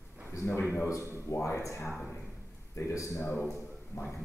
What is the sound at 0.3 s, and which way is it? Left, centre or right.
A man's voice, left.